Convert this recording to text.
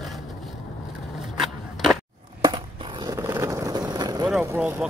What up, world?